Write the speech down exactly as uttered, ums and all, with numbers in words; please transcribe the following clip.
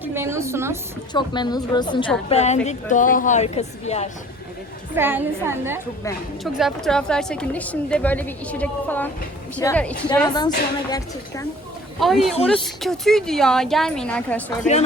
Memnunsunuz. Çok memnunuz. Burasını çok beğendik. Doğa harikası bir yer. Beğendin sen de. Çok beğendim. Çok güzel fotoğraflar çekindik. Şimdi de böyle bir içecek falan bir şeyler içeceğiz. Tiranadan sonra gerçekten Ay, orası kötüydü ya. Gelmeyin arkadaşlar oraya.